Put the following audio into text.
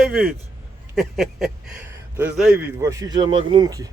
David! To jest David, właściciel Magnumki.